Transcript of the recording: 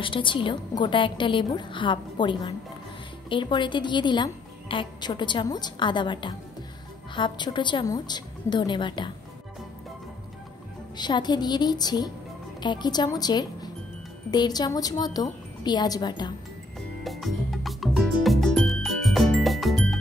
রসটা ছিল গোটা একটা লেবুর হাফ পরিমাণ। এরপর এতে দিয়ে দিলাম 1 ছোটো চামচ আদা বাটা, হাফ ছোটো চামচ ধনে বাটা, সাথে দিয়ে দিচ্ছি একই চামচের 1.5 চামচ মতো পেঁয়াজ বাটা।